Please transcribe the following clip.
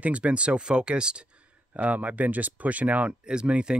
Everything's been so focused. I've been just pushing out as many things.